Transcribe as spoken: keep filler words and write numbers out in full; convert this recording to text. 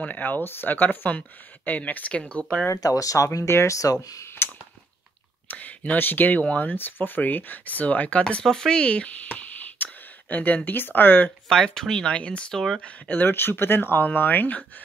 Else. I got it from a Mexican couponer that was shopping there, so you know, she gave me one for free, so I got this for free. And then these are five twenty-nine in store, a little cheaper than online.